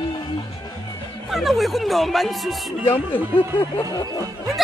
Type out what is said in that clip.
Mwana we kundomba nsusu.